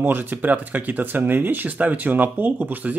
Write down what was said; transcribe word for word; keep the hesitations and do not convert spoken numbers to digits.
Можете прятать какие-то ценные вещи, ставить ее на полку, потому что здесь